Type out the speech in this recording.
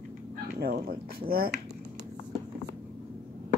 No link for that.